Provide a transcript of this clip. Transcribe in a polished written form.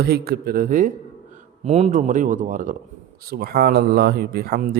தொழுகைக்கு பிறகு 3 முறை ஓதுவார்கள். சுப்ஹானல்லாஹி பிஹம்தி.